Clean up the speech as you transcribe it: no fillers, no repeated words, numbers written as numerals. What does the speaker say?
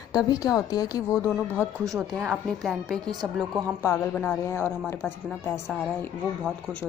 तभी क्या होती है कि वो दोनों बहुत खुश होते हैं अपने प्लान पे कि सब लोग को हम पागल बना रहे हैं और हमारे पास इतना पैसा आ रहा है, वो बहुत खुश होते।